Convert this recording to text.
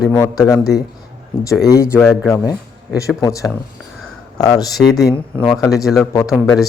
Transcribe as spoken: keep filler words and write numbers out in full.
মহাত্মা গান্ধী এই জয়াগ্রামে এসে পৌঁছান। আর সেই দিন নোয়াখালী জেলার প্রথম ব্যারিস্টার।